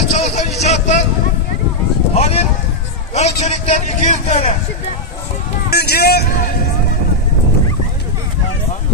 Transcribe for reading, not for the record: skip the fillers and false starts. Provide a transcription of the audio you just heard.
Çalışan inşaattan Halil Özçelik'ten 200 TL. Birinciye.